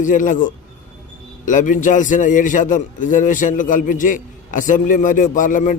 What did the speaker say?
గిరిజనులకు లభించాల్సిన 7% రిజర్వేషన్లు కల్పించి అసెంబ్లీ మరియు పార్లమెంటు.